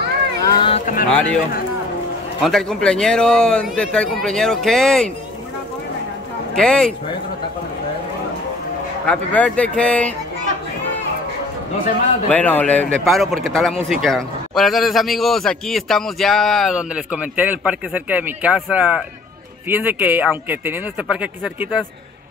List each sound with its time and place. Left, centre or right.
0.5 s a sound: left
1.1 s a man's voice: centre
2.4 s a man's voice: centre
6.5 s a man's voice: centre
9.0 s a man's voice: centre
12.3 s a man's voice: centre